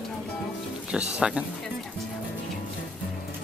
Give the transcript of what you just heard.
Just a second.